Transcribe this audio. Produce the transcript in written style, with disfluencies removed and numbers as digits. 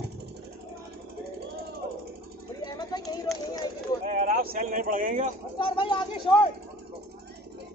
अहमद भाई यहीं रहो, यहीं आएगी। यार आप सेल नहीं पड़ गएंगे। सर भाई आगे शॉट।